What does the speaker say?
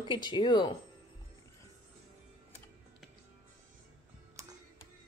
Look at you.